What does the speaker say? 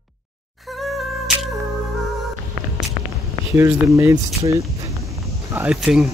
Here's the main street. I think.